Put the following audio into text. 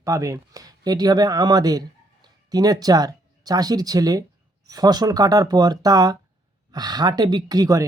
পাবে? এটি হবে আমাদের। 3-4, চাষির ছেলে ফসল কাটার পর তা হাটে বিক্রি করে।